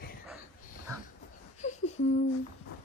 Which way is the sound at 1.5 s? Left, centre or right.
Centre.